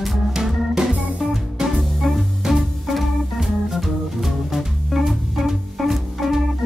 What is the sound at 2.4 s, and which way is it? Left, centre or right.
Music, centre.